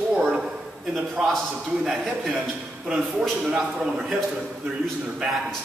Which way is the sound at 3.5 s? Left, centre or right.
Centre.